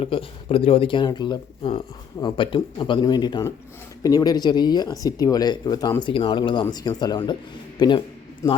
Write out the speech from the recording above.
പ്രതിരോധിക്കാനായിട്ടുള്ള പറ്റും. അപ്പോൾ അതിന് വേണ്ടിയിട്ടാണ്. പിന്നെ ഇവിടെ ഒരു ചെറിയ സിറ്റി പോലെ താമസിക്കുന്ന ആളുകൾ താമസിക്കുന്ന സ്ഥലമുണ്ട്. പിന്നെ.